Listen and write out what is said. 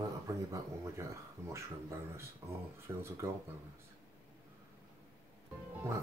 I'll bring you back when we get the mushroom bonus or the Fields of Gold bonus. Right,